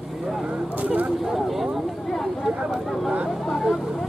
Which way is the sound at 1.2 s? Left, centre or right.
Centre.